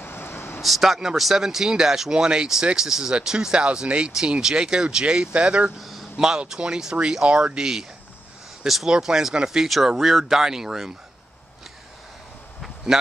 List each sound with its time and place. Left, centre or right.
0.0 s vehicle: left
0.6 s speech: centre; by 5.7 s right
5.8 s a sound: centre
6.1 s speech: centre
8.6 s speech: centre
12.9 s speech: centre